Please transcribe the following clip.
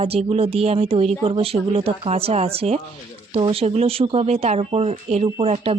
যেগুলো দিয়ে আমি তৈরি করব সেগুলো তো কাঁচা আছে, তো সেগুলো শুকাবে, তার উপর এর উপর একটা।